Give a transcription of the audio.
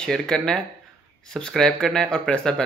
Share करना है, subscribe करना है और press the bell.